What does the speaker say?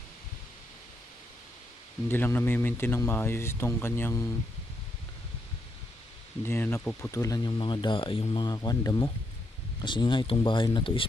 Hindi lang nami-maintain ng maayos itong kanyang, hindi na napuputulan yung mga kwan, damo. Kasi nga itong bahay na to is